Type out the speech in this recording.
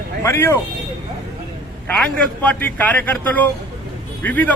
మరియు కాంగ్రెస్ పార్టీ కార్యకర్తలు వివిధ.